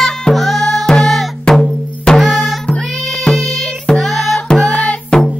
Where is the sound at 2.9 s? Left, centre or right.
Centre.